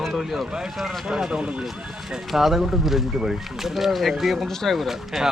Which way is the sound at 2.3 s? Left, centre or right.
Centre.